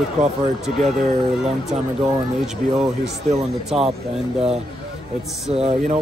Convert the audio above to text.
Crawford together a long time ago on HBO. He's still on the top, and it's, you know,